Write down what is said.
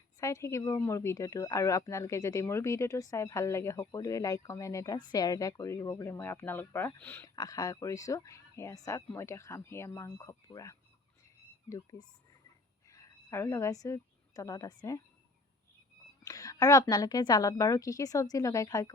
চাই থাকিব মোৰ ভিডিঅ'টো। আৰু আপোনালোকে যদি মোৰ ভিডিঅ'টো চাই ভাল লাগে, সকলোৱে লাইক, কমেণ্ট এটা, শ্বেয়াৰ এটা কৰি দিব বুলি মই আপোনালোকৰ পৰা আশা কৰিছোঁ। সেয়া চাওক, মই এতিয়া খাম সেয়া মাংস পূৰা দুপিচ আৰু লগাইছোঁ, তলত আছে। আৰু আপোনালোকে জালত বাৰু কি কি চব্জি লগাই খায়?